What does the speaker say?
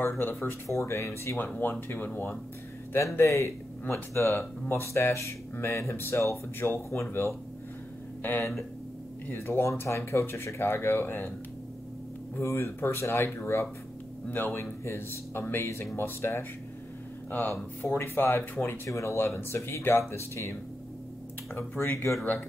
For the first 4 games, he went 1-2-1. Then they went to the mustache man himself, Joel Quenneville, and he's the longtime coach of Chicago, and who the person I grew up knowing his amazing mustache. 45, 22, and 11. So he got this team a pretty good record.